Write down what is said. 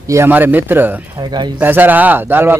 ये हमारे मित्र, कैसा रहा दाल?